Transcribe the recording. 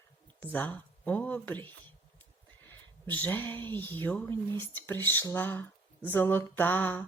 за обрій. Вже й юність прийшла золота.